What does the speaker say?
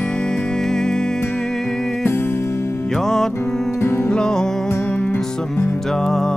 Yon lonesome.